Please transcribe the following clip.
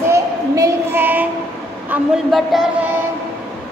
Milk है, Amul butter है।